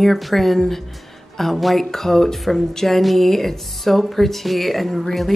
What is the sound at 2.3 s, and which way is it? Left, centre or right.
Speech, centre.